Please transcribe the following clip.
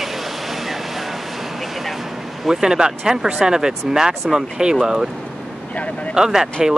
Within about 10% of its maximum payload. Of that payload,